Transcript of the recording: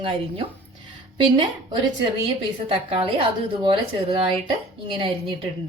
അരിഞ്ഞു. പിന്നെ ഒരു ചെറിയ പീസ് തക്കാളി, അത് ഇതുപോലെ ചെറുതായിട്ട് ഇങ്ങനെ അരിഞ്ഞിട്ടുണ്ട്.